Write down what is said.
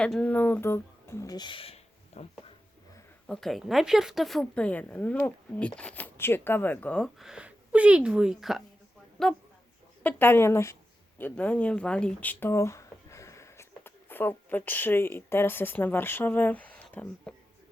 Jedną do gdzieś tam. Okej, najpierw TVP1, no nic ciekawego. Później dwójka. No pytania na śniadanie, walić to. VP3 i teraz jest na Warszawę. Tam.